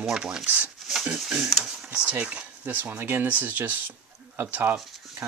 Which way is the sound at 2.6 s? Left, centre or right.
Right.